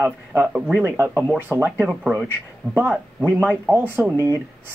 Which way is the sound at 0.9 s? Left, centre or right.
Right.